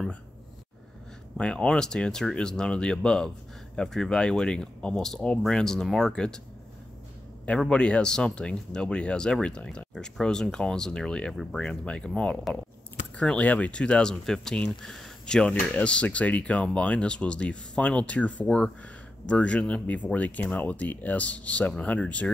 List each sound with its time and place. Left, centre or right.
1.4 s speech: centre
7.7 s speech: centre